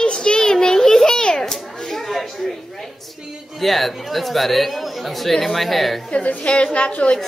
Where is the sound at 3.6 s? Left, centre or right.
Centre.